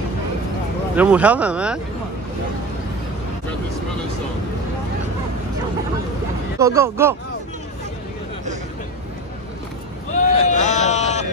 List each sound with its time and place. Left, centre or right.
0.9 s speech: centre
6.6 s speech: centre
10.1 s a sound: left